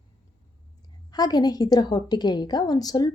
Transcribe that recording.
ಹಾಗೆಯೇ ಇದರ ಒಟ್ಟಿಗೆ ಈಗ ಒಂದು ಸ್ವಲ್ಪ.